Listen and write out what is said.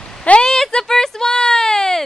Hey, it's the first one!